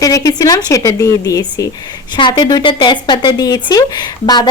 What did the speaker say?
রেখেছিলাম সেটা দিয়ে দিয়েছি। সাথে দুইটা তেজপাতা দিয়েছি। বাদা।